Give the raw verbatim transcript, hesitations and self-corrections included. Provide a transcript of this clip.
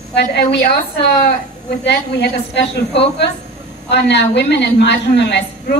But uh, we also, with that, we had a special focus on uh, women and marginalized groups.